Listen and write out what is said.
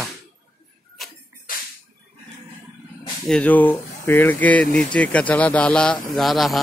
ये जो पेड़ के नीचे कचरा डाला जा रहा।